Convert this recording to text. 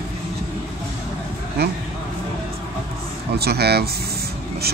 Yeah. Also have.